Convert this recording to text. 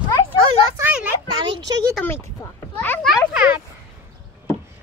Oh, no, sorry, like that. Make sure you don't make it fall. I like that.